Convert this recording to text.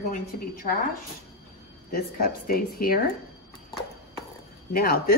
Going to be trash. This cup stays here. Now, this